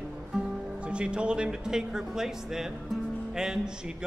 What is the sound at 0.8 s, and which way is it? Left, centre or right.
Speech, centre.